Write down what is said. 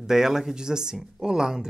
Dela que diz assim: Olá, André.